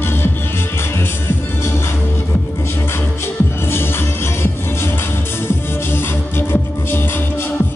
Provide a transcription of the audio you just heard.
(no speech)